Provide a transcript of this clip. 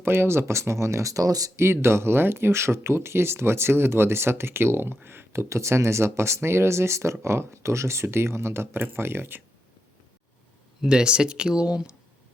Паяв, запасного не осталось, і догледів, що тут є 2,2 кОм. Тобто це не запасний резистор, а теж сюди його треба припаяти. 10 кОм.